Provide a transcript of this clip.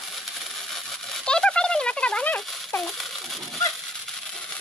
କେହି ଫୋପାଡ଼ିବନି, ମତେ ଦବ ହେଲା। ଚାଲ।